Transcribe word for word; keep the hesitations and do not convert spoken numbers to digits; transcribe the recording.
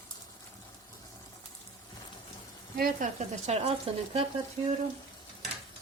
Evet arkadaşlar, altını kapatıyorum.